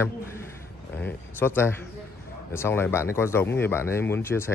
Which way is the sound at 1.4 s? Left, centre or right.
Centre.